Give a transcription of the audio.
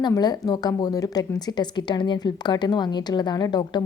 നമ്മൾ നോക്കാൻ പോകുന്ന ഒരു പ്രഗ്നൻസി ടെസ്റ്റ് കിറ്റാണ്. ഞാൻ ഫ്ലിപ്കാർട്ടിൽ നിന്ന് വാങ്ങിയിട്ടുള്ളതാണ്. ഡോക്ടർ.